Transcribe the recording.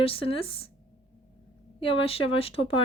Yavaş yavaş toparlayın.